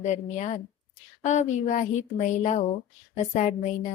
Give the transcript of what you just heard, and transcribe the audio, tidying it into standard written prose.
દરમિયાન અવિવાહિત મહિલાઓ અષાઢ મહિના.